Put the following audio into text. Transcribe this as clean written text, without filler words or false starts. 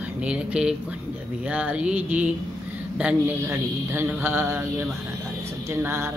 निरखे कुंज बिहारी जी, धन्य घड़ी धन भाग्य। महाराज सत्यनारायण।